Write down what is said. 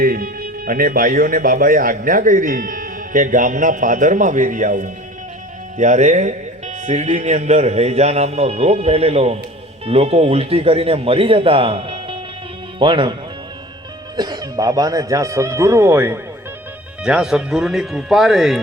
અને બાઈઓને બાબાએ આજ્ઞા કરી કે ગામના પાદરમાં વેરી આવું. ત્યારે શિરડીની અંદર હૈજા નામનો રોગ ફેલેલો, લોકો ઉલટી કરીને મરી જતા. પણ બાબાને જ્યાં સદગુરુ હોય, જ્યાં સદગુરુની કૃપા રહી.